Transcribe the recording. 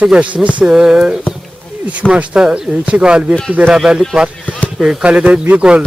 Geçtiniz. 3 maçta 2 galibiyet, bir beraberlik var. Kalede bir gol.